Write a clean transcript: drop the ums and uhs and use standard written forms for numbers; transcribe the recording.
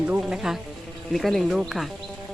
ลูกนะคะอันนี้ก็หนึ่งลูกค่ะ